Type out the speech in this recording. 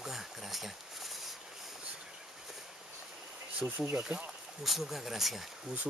Glaciar. ¿Sufuga qué? Usuga Glaciar.